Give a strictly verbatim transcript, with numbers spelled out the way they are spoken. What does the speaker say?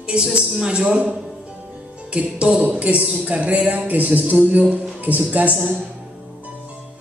Eso es mayor que todo, que su carrera, que su estudio, que su casa.